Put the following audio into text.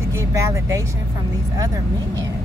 To get validation from these other men.